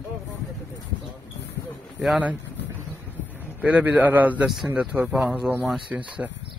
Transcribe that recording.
Yəni belə bir ərazidə sizin də torpağınız olmaq istəyirsinizsə,